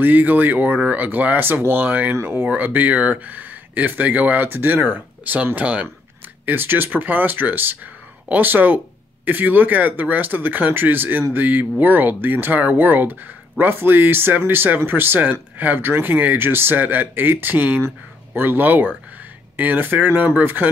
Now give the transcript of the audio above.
Legally order a glass of wine or a beer if they go out to dinner sometime. It's just preposterous. Also, if you look at the rest of the countries in the world, the entire world, roughly 77% have drinking ages set at 18 or lower. In a fair number of